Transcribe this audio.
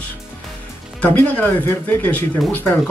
También agradecerte que si te gusta el